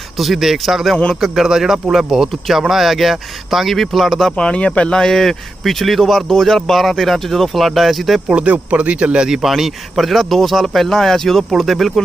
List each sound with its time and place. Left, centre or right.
0.2 s speech: centre
4.4 s speech: left
4.9 s speech: centre
8.3 s speech: right; by 12.0 s centre